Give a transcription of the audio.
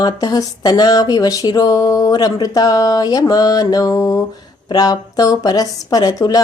मातः स्तनाविव शिरोरमृतायमानौ प्राप्तौ परस्परतुला।